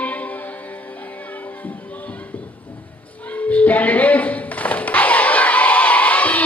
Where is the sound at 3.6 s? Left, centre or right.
Left.